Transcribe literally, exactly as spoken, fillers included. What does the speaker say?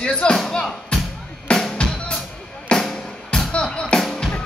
节奏，好不好？